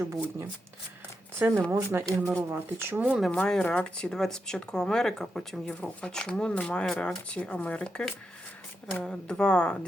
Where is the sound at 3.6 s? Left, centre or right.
Centre.